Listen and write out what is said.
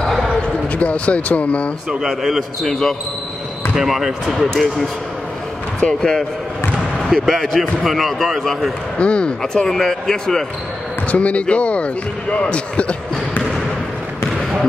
What you gotta say to him, man? Still got the A-list teams though. Came out here, took care of business. Told Cass, he a bad GM for putting our guards out here. I told him that yesterday. Too many guards. Too many guards.